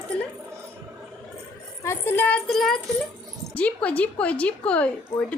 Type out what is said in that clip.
হাত তুলো, হাত তুলো, হাত তুলো, হাত তুলো। জিপ কই, জিপ কই, জিপ কই? ওইটা।